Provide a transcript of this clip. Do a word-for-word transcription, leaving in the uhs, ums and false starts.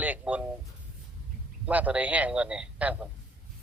เลขบน มาตัวใดแห้งก่อนนี่ข้างบน